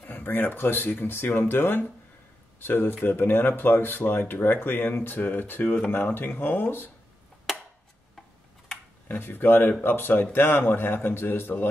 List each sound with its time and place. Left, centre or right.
0.0 s speech: left
9.0 s speech: left